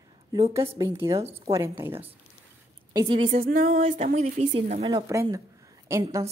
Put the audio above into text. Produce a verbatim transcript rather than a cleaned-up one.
Lucas veintidós, cuarenta y dos. Y si dices, no, está muy difícil, no me lo aprendo, entonces